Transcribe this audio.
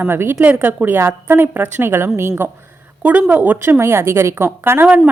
நம்ம வீட்டில் இருக்கக்கூடிய அத்தனை பிரச்சனைகளும் நீங்கும். குடும்ப ஒற்றுமை அதிகரிக்கும். கணவன்.